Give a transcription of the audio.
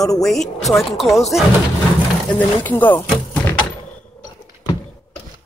To wait so I can close it, and then we can go.